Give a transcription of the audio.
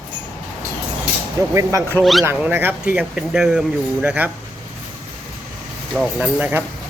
ยกเว้นบางโคลนหลังนะครับ ที่ยังเป็นเดิมอยู่นะครับ นอกนั้นนะครับ